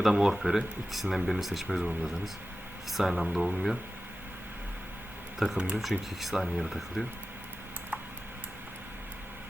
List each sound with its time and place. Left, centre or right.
0.0 s speech: centre
1.6 s speech: centre
5.4 s speech: centre